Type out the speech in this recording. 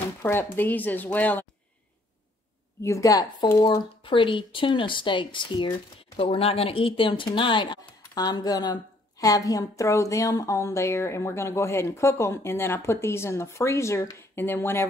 And prep these as well. You've got 4 pretty tuna steaks here, but we're not going to eat them tonight. I'm going to have him throw them on there, and we're going to go ahead and cook them. And then I put these in the freezer, and then whenever